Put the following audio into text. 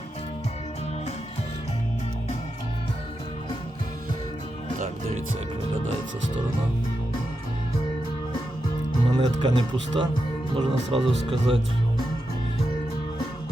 Так, дивіться, як виглядає ця сторона. Монетка не пуста, можна сразу сказати.